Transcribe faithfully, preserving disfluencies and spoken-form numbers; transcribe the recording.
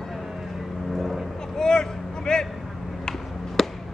Up forward, I'm hit.